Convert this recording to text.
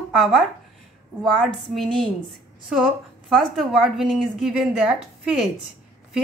Our words meanings. So first the word meaning is given that fetch.